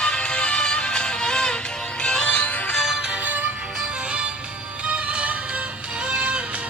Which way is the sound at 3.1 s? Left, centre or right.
Right.